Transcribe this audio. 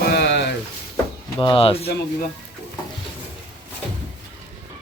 Bas.